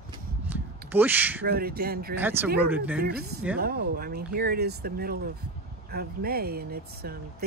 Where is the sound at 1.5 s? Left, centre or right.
Right.